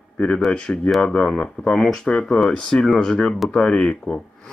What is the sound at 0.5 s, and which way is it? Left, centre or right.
Speech, centre.